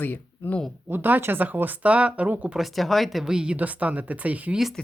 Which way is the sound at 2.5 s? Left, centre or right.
Centre.